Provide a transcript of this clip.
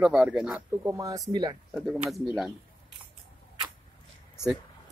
Berapa harganya? 1,9. 1,9. Sik.